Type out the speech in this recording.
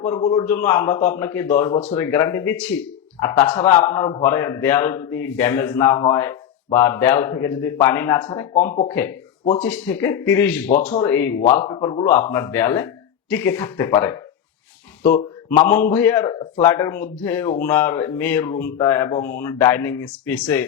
গুলোর জন্য আমরা তো আপনাকে 10 বছরের গ্যারান্টি দিচ্ছি। আর তাছাড়া আপনার ঘরের দেয়াল যদি ড্যামেজ না হয় বা দেয়াল থেকে যদি পানি না ছাড়ে, কমপক্ষে 25 থেকে 30 বছর এই ওয়ালপেপার গুলো আপনার দেয়ালে টিকে থাকতে পারে। তো মামুন ভাইয়ার ফ্ল্যাটের মধ্যে ওনার মেয়ের রুমটা এবং ওনার ডাইনিং স্পেসে।